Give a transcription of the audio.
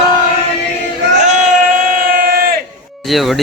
જે વડી.